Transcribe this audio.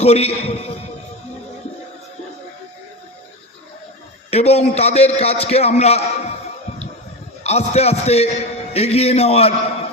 করি এবং তাদের কাজকে আমরা আস্তে আস্তে এগিয়ে নেওয়ার।